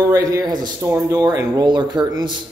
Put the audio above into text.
Right here has a storm door and roller curtains.